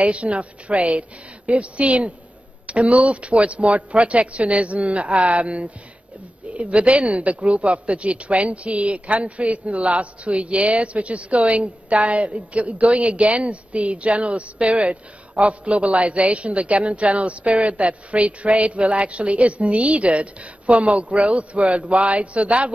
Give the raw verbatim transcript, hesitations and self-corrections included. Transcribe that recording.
Of trade. We have seen a move towards more protectionism um, within the group of the G twenty countries in the last two years, which is going, going against the general spirit of globalization, the general spirit that free trade will actually is needed for more growth worldwide. So that